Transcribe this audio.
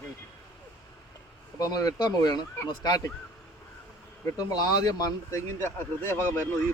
അപ്പോൾ നമ്മൾ വെട്ടാൻ പോവുകയാണ്. നമ്മൾ സ്റ്റാർട്ടിങ് വെട്ടുമ്പോൾ ആദ്യം തെങ്ങിന്റെ ഹൃദയഭാഗം വരുന്നത് ഈ